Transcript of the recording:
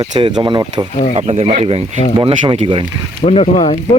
হচ্ছে জমানো অর্থ আপনাদের মাটির ব্যাংক। বন্যার সময় কি করেন? বন্যার সময়।